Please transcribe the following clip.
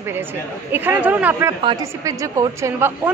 বেড়েছে। এখানে ধরুন আপনারা পার্টিসিপেট যে করছেন বা।